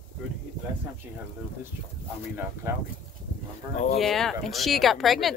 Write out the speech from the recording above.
Good. Last time she had a little discharge. I mean, cloudy. Remember? Oh, yeah, and she got pregnant.